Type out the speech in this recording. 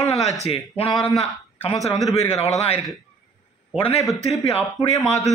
நாள் ஆச்சு? போன வாரம் தான் கமல் சார் வந்துட்டு போயிருக்காரு, அவ்வளோதான் ஆயிருக்கு. உடனே இப்போ திருப்பி அப்படியே மாற்றுது.